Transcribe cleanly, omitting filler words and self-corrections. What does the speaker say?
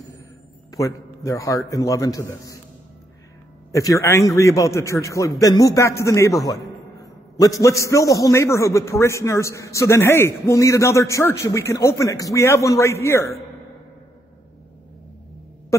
Put their heart and love into this. If you're angry about the church closing, then move back to the neighborhood. Let's fill the whole neighborhood with parishioners so then, hey, we'll need another church and we can open it because we have one right here. But